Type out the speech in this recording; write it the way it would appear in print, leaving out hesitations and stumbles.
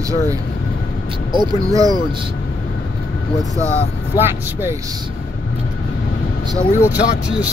Missouri. Open roads with flat space. So we will talk to you.